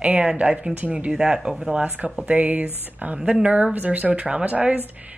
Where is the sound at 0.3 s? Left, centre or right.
Centre.